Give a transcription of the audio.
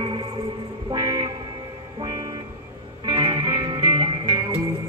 (no speech)